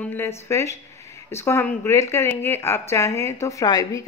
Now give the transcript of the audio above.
Boneless fish. इसको हम grill करेंगे, आप चाहें तो फ्राई भी।